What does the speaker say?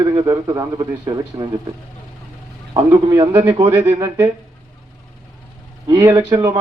విధంగా జరుగుతుంది ఆంధ్రప్రదేశ్ ఎలక్షన్ అని చెప్పి. అందుకు మీ అందరినీ కోరేది ఏంటంటే, ఈ ఎలక్షన్లో.